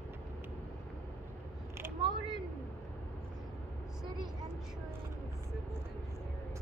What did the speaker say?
The modern city entrance. Civil engineering.